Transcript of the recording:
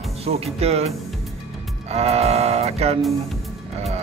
So kita akan